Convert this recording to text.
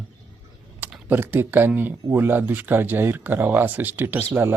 प्रत्येकाने ओला दुष्काळ जाहीर करावा असं स्टेटसला.